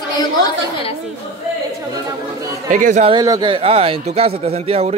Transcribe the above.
Hay que saber lo que... Ah, en tu casa te sentías aburrido.